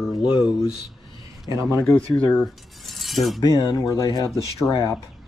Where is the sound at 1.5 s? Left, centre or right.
Right.